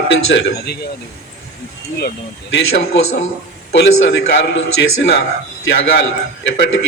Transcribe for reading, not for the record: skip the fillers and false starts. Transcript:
అర్పించారు. దేశం కోసం పోలీస్ అధికారులు చేసిన త్యాగాలు ఎప్పటికీ.